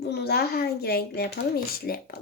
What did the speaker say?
Bunu da hangi renkle yapalım? Yeşille yapalım.